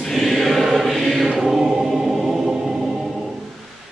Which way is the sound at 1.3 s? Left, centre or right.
Centre.